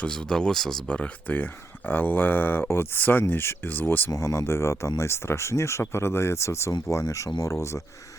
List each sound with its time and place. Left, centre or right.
0.0 s speech: centre; by 4.1 s left
4.1 s speech: left